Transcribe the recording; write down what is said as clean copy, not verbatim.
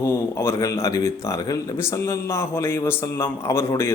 அவர்கள் அறிவித்தார்கள், நபி ஸல்லல்லாஹு அலைஹி வஸல்லம் அவர்களுடைய